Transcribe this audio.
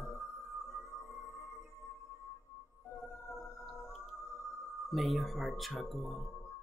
May your heart chakra